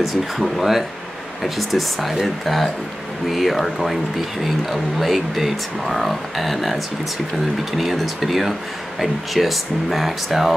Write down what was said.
You know what? I just decided that we are going to be hitting a leg day tomorrow, and as you can see from the beginning of this video, I just maxed out.